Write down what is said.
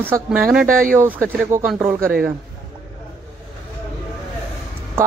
सा मैग्नेट है ये उस कचरे को कंट्रोल करेगा।